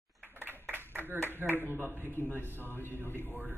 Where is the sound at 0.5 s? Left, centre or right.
Right.